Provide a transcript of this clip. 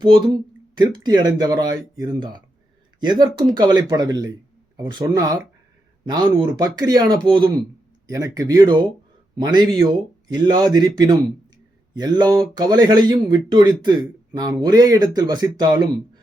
எப்போதும் திருப்தி அடைந்தவராய் இருந்தார். எதற்கும் கவலைப்படவில்லை. அவர் சொன்னார், நான் ஒரு பக்கிரியான போதும் எனக்கு வீடோ மனைவியோ இல்லாதிருப்பினும் எல்லா கவலைகளையும் விட்டொழித்து நான் ஒரே இடத்தில் வசித்தாலும்